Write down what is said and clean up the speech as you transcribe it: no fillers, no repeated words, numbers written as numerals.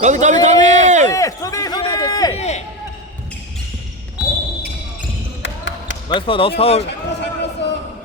까비 까비 까비. 수비 수비. Nice 파울, nice 파울.